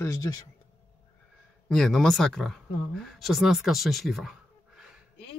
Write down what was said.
60. Nie, no masakra. No. Szesnastka szczęśliwa. I